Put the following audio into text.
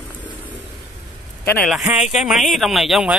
Cái này là hai cái máy trong này chứ không phải.